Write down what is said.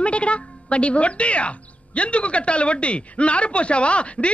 ఎక్కడా? వడ్డీ ఇవ్వు. వడ్డీయా? ఎందుకు కట్టాలి వడ్డీ? నారు పోసావా?